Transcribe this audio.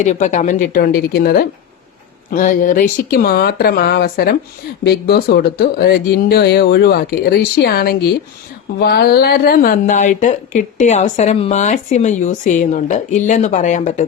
ഇപ്പൊ കമന്റ് ഇട്ടുകൊണ്ടിരിക്കുന്നത്. ഋഷിക്ക് മാത്രം ആ അവസരം ബിഗ് ബോസ് കൊടുത്തു, ജിന്റോയെ ഒഴിവാക്കി. ഋഷി ആണെങ്കിൽ വളരെ നന്നായിട്ട് കിട്ടിയ അവസരം മാക്സിമം യൂസ് ചെയ്യുന്നുണ്ട്, ഇല്ലെന്ന് പറയാൻ പറ്റത്തില്ല.